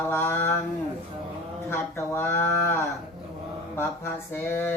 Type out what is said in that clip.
วัง ทัตวา ปัพพะเส